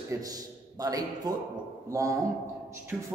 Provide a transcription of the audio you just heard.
It's about 8 foot long. It's 2 foot.